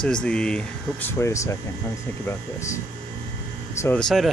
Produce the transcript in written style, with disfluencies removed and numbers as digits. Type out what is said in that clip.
This is the, oops, wait a second, let me think about this. So the side of